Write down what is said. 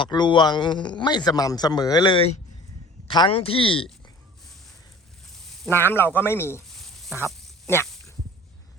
อกรวงไม่สม่ำเสมอเลย ทั้งที่ น้ำเราก็ไม่มีนะครับ เนี่ย